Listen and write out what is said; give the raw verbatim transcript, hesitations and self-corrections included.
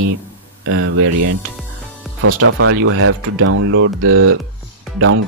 Uh, variant. First of all, you have to download the down.